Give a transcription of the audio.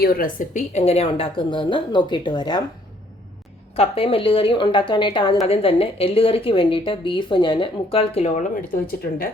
ഈ ഒരു റെസിപ്പി എങ്ങനെയാണ് ഉണ്ടാക്കുന്നതെന്ന് നോക്കിയിട്ട് വരാം. കപ്പയും എല്ലുകറിയും ഉണ്ടാക്കാനായിട്ട് ആദ്യം തന്നെ എല്ലുകറിക്ക് വേണ്ടിയിട്ട് ബീഫ് ഞാൻ 3/4 കിലോളം എടുത്തു വെച്ചിട്ടുണ്ട്.